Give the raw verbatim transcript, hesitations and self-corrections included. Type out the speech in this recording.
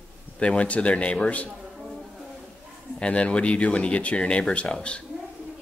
They went to their neighbors. And then what do you do when you get to your neighbor's house?